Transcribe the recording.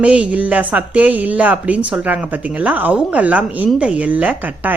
இல்லை, சத்தே இல்லை அப்படின்னு சொல்றாங்க பாத்தீங்களா, அவங்கெல்லாம் இந்த எள்ளை கட்டாயம்.